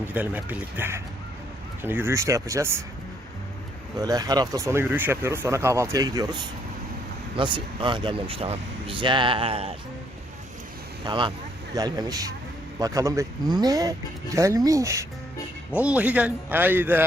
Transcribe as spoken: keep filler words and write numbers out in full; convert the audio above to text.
Gidelim hep birlikte. Şimdi yürüyüş de yapacağız. Böyle her hafta sonu yürüyüş yapıyoruz. Sonra kahvaltıya gidiyoruz. Nasıl? Ha, gelmemiş, tamam. Güzel. Tamam. Gelmemiş. Bakalım bir. Ne? Gelmiş. Vallahi gel. Haydi.